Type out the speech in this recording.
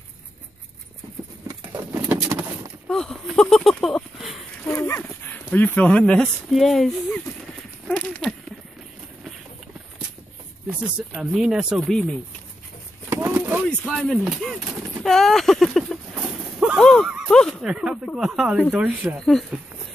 Are you filming this? Yes. This is a mean SOB meat. Oh, he's climbing. Oh. There, have the door shut.